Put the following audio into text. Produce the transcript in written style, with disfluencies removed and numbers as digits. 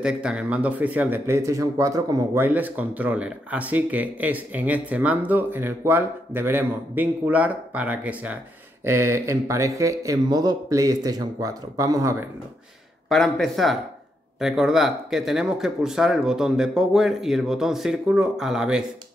Detectan el mando oficial de PlayStation 4 como Wireless Controller, así que es en este mando en el cual deberemos vincular para que se empareje en modo PlayStation 4. Vamos a verlo. Para empezar, recordad que tenemos que pulsar el botón de Power y el botón círculo a la vez.